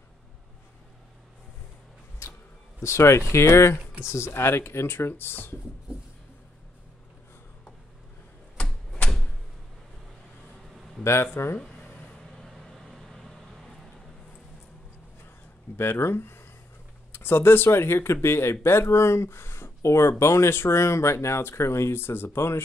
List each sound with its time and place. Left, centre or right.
2.8 s speech: left
10.7 s a sound: centre
11.4 s speech: left
12.1 s vehicle: centre
15.7 s speech: left
21.4 s speech: left
21.9 s speech: left